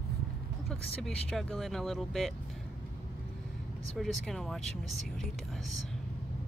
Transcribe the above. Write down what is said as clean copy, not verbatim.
He looks to be struggling a little bit, so we're just gonna watch him to see what he does.